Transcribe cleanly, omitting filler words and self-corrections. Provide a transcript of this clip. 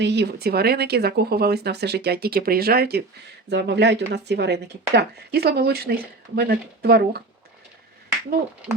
Їв ці вареники, закохувались на все життя. Тільки приїжджають і замовляють у нас ці вареники. Так, кисломолочний у мене творог. Ну,